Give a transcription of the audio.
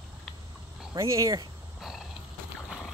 Bring it here.